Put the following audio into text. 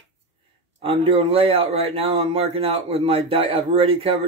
I'm doing layout right now. I'm marking out with my die. I've already covered.